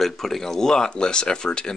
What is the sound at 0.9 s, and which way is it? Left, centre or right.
Speech, left.